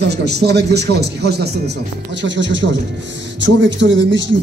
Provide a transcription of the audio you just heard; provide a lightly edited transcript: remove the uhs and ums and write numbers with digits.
Nasz gość, Sławek Wierzcholski, chodź na scenę, Sławek. Chodź, chodź, chodź, chodź, chodź. Człowiek, który wymyślił